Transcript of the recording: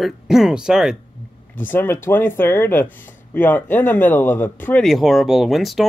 Sorry, December 23rd. We are in the middle of a pretty horrible windstorm.